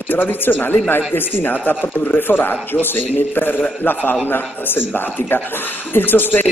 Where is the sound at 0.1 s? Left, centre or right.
Left.